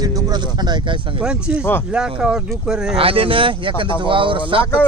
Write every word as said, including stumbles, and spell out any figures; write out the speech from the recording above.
डुकराचं खंड आहे, काय सांगायचं? पंचवीस लाखावर डुकर आहे. आले ना एखाद्याचं वावर साफ.